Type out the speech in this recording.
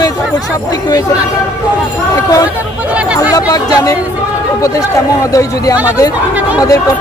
সব ঠিক হয়ে যাবে। এখন আল্লাহ পাক জানে, উপদেষ্টা মহোদয় যদি আমাদের।